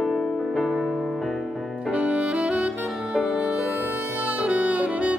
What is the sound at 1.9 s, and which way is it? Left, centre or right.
Saxophone, right.